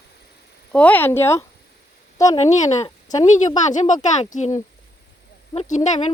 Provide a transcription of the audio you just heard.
โอ้ย อันเดียว ต้นอันเนี้ยน่ะ ฉันมีอยู่บ้านฉันบ่กล้ากิน มันกินได้แม่น